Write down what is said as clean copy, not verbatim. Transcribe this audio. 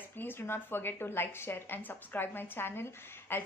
Please do not forget to like, share and subscribe my channel. I'll